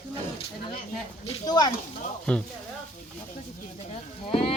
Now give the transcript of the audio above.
ส่วน ก็สิกินแต่เด้อแท้